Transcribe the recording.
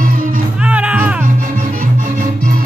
¡Ahora!